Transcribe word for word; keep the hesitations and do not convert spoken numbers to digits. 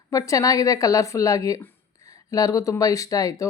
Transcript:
But ಚೆನ್ನಾಗಿದೆ, ಕಲರ್ಫುಲ್ಲಾಗಿ ಎಲ್ಲರಿಗೂ ತುಂಬ ಇಷ್ಟ ಆಯಿತು.